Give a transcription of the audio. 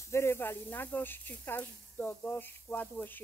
Wyrywali na goszczy, każdo goszcz kładło się.